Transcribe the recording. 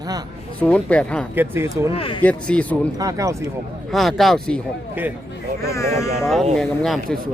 5 085 740 740 5946 5946 โอเค บ้านแม่งามๆสวยๆ